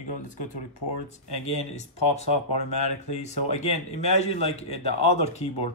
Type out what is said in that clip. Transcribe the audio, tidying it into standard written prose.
Let's go to reports. Again, it pops up automatically. So again, imagine like the other keyboard.